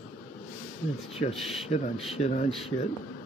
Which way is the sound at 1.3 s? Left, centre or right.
Centre.